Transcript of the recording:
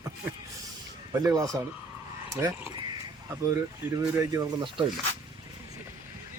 വലിയ ഗ്ലാസ്സാണ്. അപ്പോൾ ഒരു 20 രൂപയ്ക്ക് നമുക്ക് നഷ്ടമില്ല.